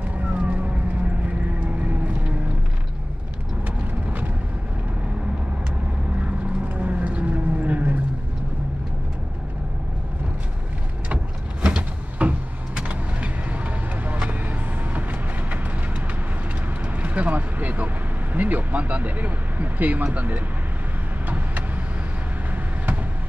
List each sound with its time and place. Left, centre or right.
0.0 s a sound: right
1.2 s vehicle: right
3.6 s vehicle: right
6.8 s vehicle: right
11.6 s a sound: centre
12.7 s vehicle: right
16.8 s vehicle: right